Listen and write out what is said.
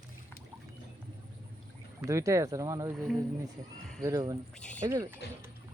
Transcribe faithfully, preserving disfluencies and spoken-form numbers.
দুইটাই আছে রোমান, ওই যে ওই যে নিচে বেরোবে না। এই যে।